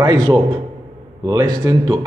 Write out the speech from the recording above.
Rise up, listen to.